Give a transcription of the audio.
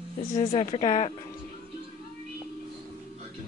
This is, I forgot.